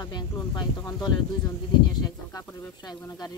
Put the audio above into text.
Bank loan পাই, তখন দলের দুইজন দিদি নিয়ে এসে, একজন কাপড়ের ব্যবসা, একজন গাড়ির।